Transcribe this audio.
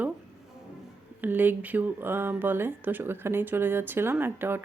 Lake view বলে, তো ওখানেই চলে যাচ্ছিলাম। একটা অটো।